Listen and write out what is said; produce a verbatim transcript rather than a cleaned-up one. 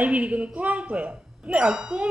아이비리그는 꾸안꾸예요. 근데 아,